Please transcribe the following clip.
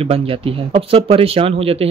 बन जाती है। अब सब परेशान हो जाते हैं।